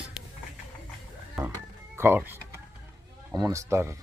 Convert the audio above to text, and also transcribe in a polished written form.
Cars. I'm gonna start.